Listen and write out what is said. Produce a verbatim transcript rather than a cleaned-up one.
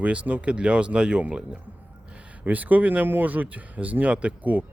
Висновки для ознайомлення. Військові не можуть зняти копію.